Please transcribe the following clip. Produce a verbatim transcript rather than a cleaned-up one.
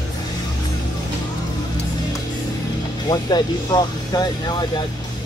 Once that defrost is cut, now I got